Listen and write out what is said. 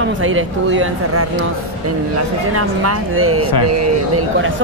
Vamos a ir a estudio a encerrarnos en las escenas más del corazón.